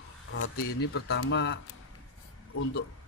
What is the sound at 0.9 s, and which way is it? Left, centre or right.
Speech, left.